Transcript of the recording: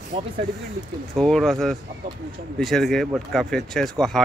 वहाँ पे सर्टिफिकेट लिख के लो। थोड़ा सा आपका पूछा। पिछड़ गए, बट काफ़ी अच्छा है इसको।